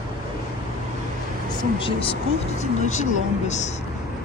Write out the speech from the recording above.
São dias curtos e noites longas.